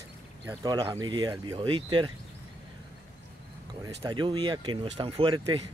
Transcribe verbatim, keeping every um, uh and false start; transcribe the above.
Y a toda la familia del viejo Dieter, con esta lluvia que no es tan fuerte.